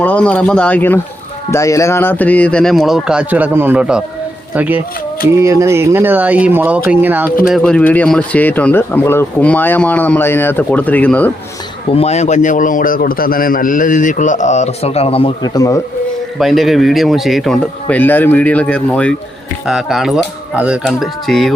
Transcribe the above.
മുളകെന്ന് പറയുമ്പോൾ ദാഹിക്കണം, ഇതാ ഇല കാണാത്ത രീതിയിൽ തന്നെ മുളക് കാച്ചു കിടക്കുന്നുണ്ട് കേട്ടോ. നോക്കിയേ, ഈ എങ്ങനെതാ ഈ മുളകൊക്കെ ഇങ്ങനെ ആക്കുന്നതൊക്കെ ഒരു വീഡിയോ നമ്മൾ ചെയ്തിട്ടുണ്ട്. നമ്മൾ കുമ്മായമാണ് നമ്മൾ അതിനകത്ത് കൊടുത്തിരിക്കുന്നത്. കുമ്മായം കഞ്ഞിവെള്ളം കൂടെ കൊടുത്താൽ തന്നെ നല്ല രീതിക്കുള്ള റിസൾട്ടാണ് നമുക്ക് കിട്ടുന്നത്. അപ്പോൾ അതിന്റെയൊക്കെ വീഡിയോ നമ്മൾ ചെയ്തിട്ടുണ്ട്. അപ്പോൾ എല്ലാവരും വീഡിയോയിൽ കയറി നോക്കി കാണുക, അത് കണ്ട് ചെയ്യുക.